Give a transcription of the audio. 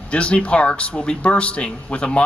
Disney parks will be bursting with a